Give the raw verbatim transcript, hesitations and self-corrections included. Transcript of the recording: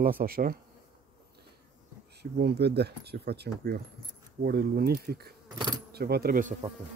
Las așa și vom vedea ce facem cu el. Ori îl unific, ceva trebuie să fac cu el.